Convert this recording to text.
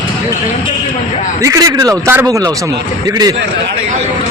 इकडे इकडे लावू, तार बघून लावू समोर इकडे.